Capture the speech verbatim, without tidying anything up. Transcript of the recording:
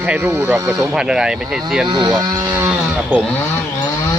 ใครรู้หรอกผสมพันธุ์อะไรไม่ใช่เซียนวัว ครับผม